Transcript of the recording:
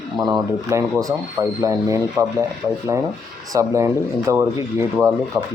మనం drip line కోసం pipe line, main pipe line, sub లైన్లు, ఇంతవరకు గేట్ వాళ్ళు.